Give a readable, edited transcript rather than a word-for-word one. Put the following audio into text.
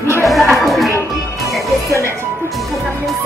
Vị và các bạn thân mến, Nhà Thiên Xuân đã chính thức 9 năm nhân.